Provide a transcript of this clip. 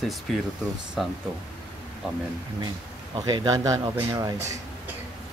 Espiritu Santo. Amen. Amen. Okay, dahan-dahan, open your eyes.